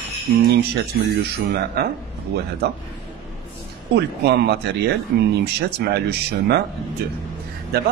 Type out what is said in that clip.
مني مشات من le chemin 1 هو هذا، وال point matériel مني مشات مع le chemin 2. دابا.